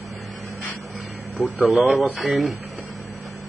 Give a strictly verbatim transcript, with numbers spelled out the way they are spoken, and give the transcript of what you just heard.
Put the larvas in.